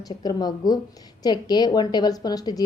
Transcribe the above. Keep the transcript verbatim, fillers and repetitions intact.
ಚಕ್ರ ಮೊಗ್ಗು, ಚಕ್ಕೆ, ಒನ್ ಟೇಬಲ್ ಸ್ಪೂನಷ್ಟು.